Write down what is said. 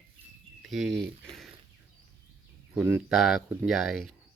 ที่ คุณตาคุณยาย